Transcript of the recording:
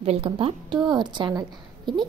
Welcome back to our channel. இன்றைக்கி